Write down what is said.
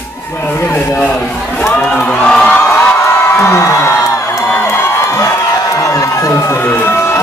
Yeah, look at the dog. Oh my god. Oh my god. Oh, I'm so scared.